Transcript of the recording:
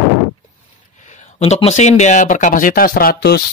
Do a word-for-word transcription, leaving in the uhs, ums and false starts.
Untuk mesin dia berkapasitas seratus.